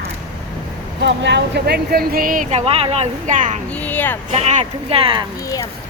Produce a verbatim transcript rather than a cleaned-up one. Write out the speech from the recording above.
ของเราเซเว่นเคลื่อนที่แต่ว่าอร่อยทุกอย่าง เยี่ยม สะอาดทุกอย่าง เยี่ยม